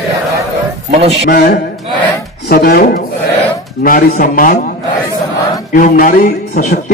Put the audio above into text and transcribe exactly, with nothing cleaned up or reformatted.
मनुष्य मैं सदैव नारी सम्मान एवं नारी सशक्ति।